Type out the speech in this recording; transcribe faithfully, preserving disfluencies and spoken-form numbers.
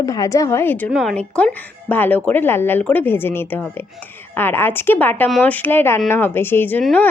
ভাজা হয়, এই জন্য অনেকক্ষণ ভালো করে লাল লাল করে ভেজে নিতে হবে। আর আজকে বাটা মশলায় রান্না হবে, সেই জন্য।